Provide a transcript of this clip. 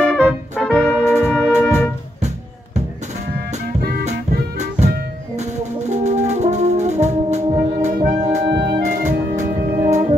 (no speech)